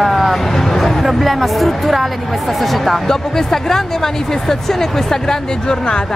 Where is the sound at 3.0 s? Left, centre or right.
Centre.